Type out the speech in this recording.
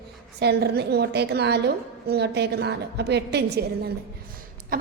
സെൻറ്ററിൽ നിന്ന് ഇങ്ങോട്ടേക്ക് 4 ഇങ്ങോട്ടേക്ക് 4, അപ്പോൾ 8 ഇഞ്ച് വരുന്നുണ്ട്.